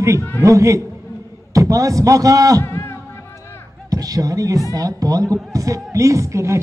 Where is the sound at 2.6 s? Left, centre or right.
Left.